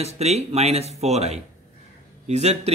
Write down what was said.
3 minus 4i. Z3.